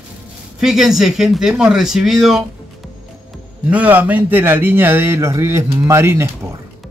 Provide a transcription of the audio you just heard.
Fíjense, gente, hemos recibido nuevamente la línea de los riles Marine Sport.